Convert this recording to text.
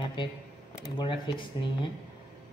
यहाँ पे ये बोल रहा है फिक्स नहीं है।